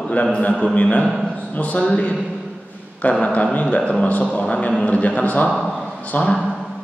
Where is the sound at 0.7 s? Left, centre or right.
Left.